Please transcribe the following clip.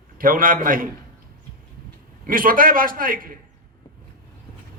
ठेवणार नाही. मी स्वतः हे भाषण ऐकले.